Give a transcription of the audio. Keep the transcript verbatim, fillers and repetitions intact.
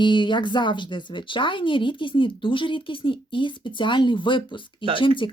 І, як завжди, звичайні, рідкісні, дуже рідкісні і спеціальний випуск. І Так. чим цікаво,